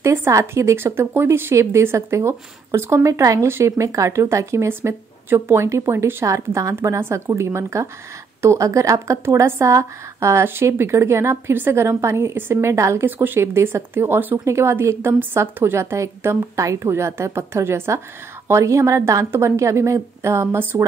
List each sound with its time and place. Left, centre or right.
0.0 s speech: right
6.2 s a woman's voice: right
6.7 s a woman's voice: right
13.0 s a woman's voice: right